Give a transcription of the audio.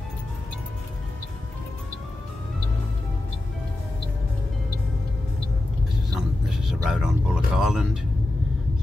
This is a road on Bullock Island.